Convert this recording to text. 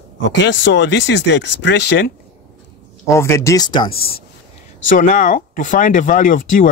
Okay, so this is the expression of the distance. So now, to find the value of t, we're